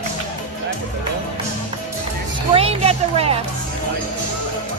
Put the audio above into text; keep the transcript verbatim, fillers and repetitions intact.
Screamed at the ref.